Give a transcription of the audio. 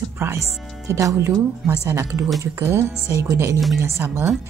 Surprise. Terdahulu, masa anak kedua juga, saya guna elemen yang sama.